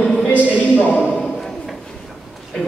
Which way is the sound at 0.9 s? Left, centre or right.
Centre.